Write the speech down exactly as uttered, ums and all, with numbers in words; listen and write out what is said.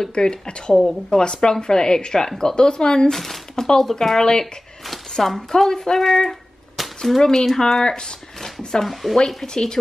Look good at all. So I sprung for the extra and got those ones. A bulb of garlic, some cauliflower, some romaine hearts, some white potato.